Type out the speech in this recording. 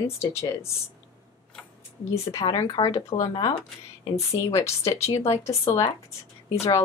Stitches. Use the pattern card to pull them out and see which stitch you'd like to select. These are all